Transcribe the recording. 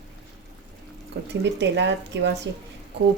कोथिंबीर तेलात किंवा अशी खूप.